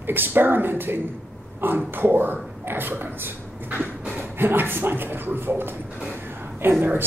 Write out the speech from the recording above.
Experimenting on poor Africans. And I find that revolting. And they're